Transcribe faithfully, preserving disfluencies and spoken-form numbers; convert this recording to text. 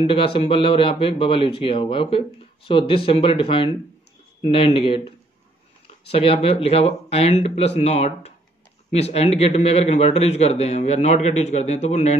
का सिंबल है और यहाँ पे एक बबल यूज किया हुआ है। Okay, so this symbol defined NAND gate. Sir यहाँ पे लिखा हुआ and plus not means AND gate में अगर इन्वर्टर यूज करते हैं या not gate use करते हैं तो वो नैंड।